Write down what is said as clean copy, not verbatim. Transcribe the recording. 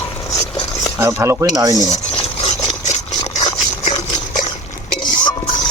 আর ভালো করে নাড়িয়ে নেব।